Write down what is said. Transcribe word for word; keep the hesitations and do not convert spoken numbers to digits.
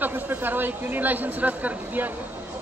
तक उस पर कार्रवाई क्यों नहीं, लाइसेंस रद्द कर दिया गया?